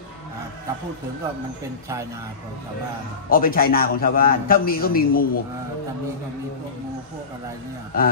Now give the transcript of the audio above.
ถ้าพูดถึงก็มันเป็นชายนาของชาวบ้าน อ๋อเป็นชายนาของชาวบ้าน ถ้ามีก็มีงู ถ้ามีก็มีพวกงูพวกอะไรเนี่ย